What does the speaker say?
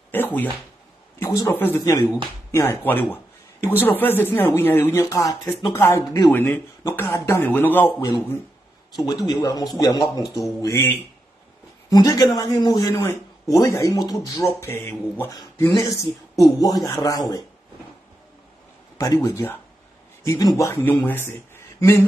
Eko ya. Ikhuo eso rọ first date iran vbe ru, iran kware wa. Ikhuo eso rọ first date iran ru, iran ka test, no ka ghe wẹ nẹ, no ka danmwẹ wẹ, no gha wẹ no. So wẹ te wẹ almost, wẹ almost we. Rhunmwuda ẹghẹ ne a ma ghi mu he nuẹn, wẹ ya imoto drop ẹ vbe owa. The next thing, owa ya rra wẹ. Padi wẹ gia. Even wa khin ne wẹ sẹ. Mẹ.